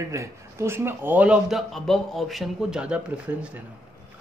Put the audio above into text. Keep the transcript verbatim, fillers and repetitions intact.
है तो उसमें all of the above option को ज़्यादा प्रेफरेंस देना।